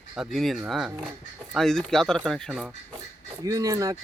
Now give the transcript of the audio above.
ಅದು ಯೂನಿಯನ್ನಾ? ಹಾಂ, ಇದಕ್ಕೆ ಯಾವ ಥರ ಕನೆಕ್ಷನು? ಯೂನಿಯನ್.